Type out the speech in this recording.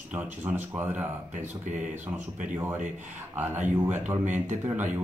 Ci sono squadre, penso che sono superiori alla Juve attualmente, però la Juve.